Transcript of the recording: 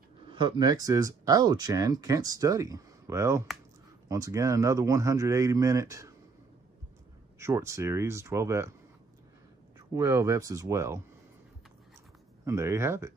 Up next is Ao-chan Can't Study. Well, once again, another 180-minute short series, 12 eps as well. And there you have it.